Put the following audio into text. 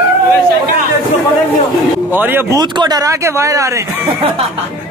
और ये भूत को डरा के बाहर आ रहे हैं।